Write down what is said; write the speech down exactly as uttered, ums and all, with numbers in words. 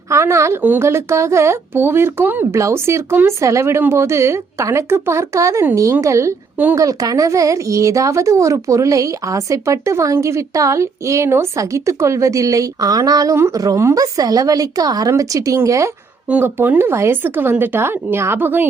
ஆனால் உங்களுக்காக பூவிற்கும் பிளவுஸிற்கும் செலவிடும் போது கணக்கு பார்க்காத நீங்கள் உங்கள் கணவர் ஏதாவது ஒரு பொருளை ஆசைப்பட்டு வாங்கிவிட்டால் ஏனோ சகித்துக் கொள்வதில்லை. ஆனாலும் ரொம்ப செலவழிக்க ஆரம்பிச்சிட்டீங்க, உங்க பொண்ணு வயசுக்கு வந்துட்டா ஞாபகம்.